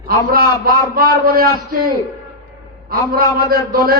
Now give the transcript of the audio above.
আমরা বারবার বলে আসছি, আমরা আমাদের দলের।